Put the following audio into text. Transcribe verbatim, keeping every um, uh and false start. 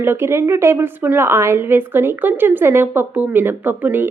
లోకి రెండు టేబుల్ స్పూన్ల ఆయిల్ వేసుకొని కొంచెం శనగపప్పు, మినప్పప్పుని.